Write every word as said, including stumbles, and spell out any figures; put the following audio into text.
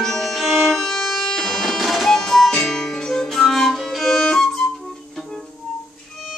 (no speech)